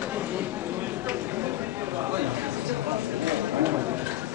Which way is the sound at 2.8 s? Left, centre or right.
Right.